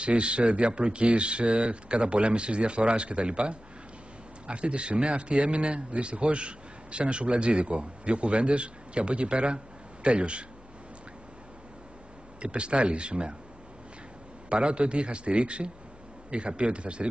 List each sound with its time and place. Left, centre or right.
0.0 s a man's voice: right
12.4 s a man's voice: right
14.5 s a man's voice: right